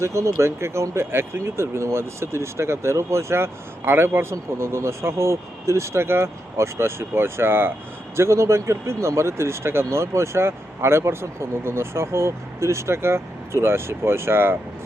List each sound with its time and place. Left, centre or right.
0.0 s speech: right